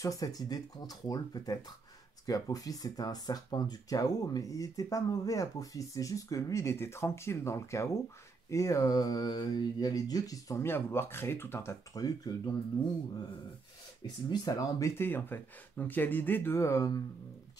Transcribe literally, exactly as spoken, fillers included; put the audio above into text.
Sur cette idée de contrôle, peut-être. Parce que Apophis, c'était un serpent du chaos, mais il n'était pas mauvais, Apophis. C'est juste que lui, il était tranquille dans le chaos, et euh, il y a les dieux qui se sont mis à vouloir créer tout un tas de trucs, dont nous. Euh, et lui, ça l'a embêté, en fait. Donc il y a l'idée de... Euh,